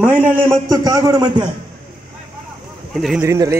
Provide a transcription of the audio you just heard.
ಮೈನಳ್ಳಿ ಮತ್ತು ಕಾಗೋಡು ಮಧ್ಯೆ. ಹಿಂದ್ರೆ ಹಿಂದ್ರೆ ಹಿಂದ್ರೆ.